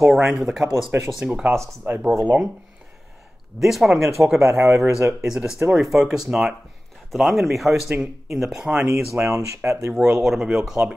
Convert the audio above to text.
Core range with a couple of special single casks that they brought along. This one I'm going to talk about, however, is a distillery focused night that I'm going to be hosting in the Pioneers Lounge at the Royal Automobile Club.